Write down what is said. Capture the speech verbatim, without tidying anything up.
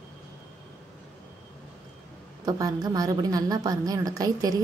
இப்போ பாருங்கள், மறுபடியும் நல்லா பாருங்கள், என்னோடய கை தெரிய.